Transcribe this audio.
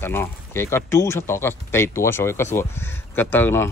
No ces koj rub sab tod koj tes tuav saud koj xuas ko taw no.